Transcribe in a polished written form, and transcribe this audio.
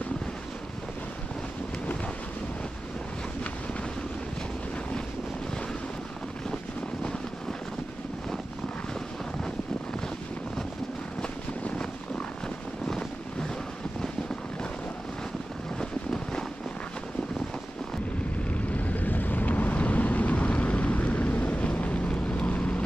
(no speech)